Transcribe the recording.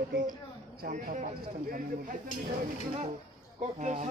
এটি চামটা bus stand জামে মসজিদ। এখানে কিন্তু।